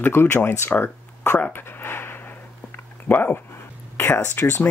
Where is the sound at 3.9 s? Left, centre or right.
Left.